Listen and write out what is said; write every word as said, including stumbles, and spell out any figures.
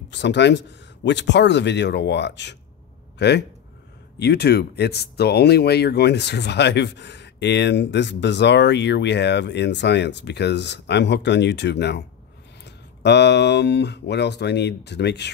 Sometimes which part of the video to watch. Okay? YouTube, it's the only way you're going to survive in this bizarre year we have in science, because I'm hooked on YouTube now. Um, what else do I need to make sure?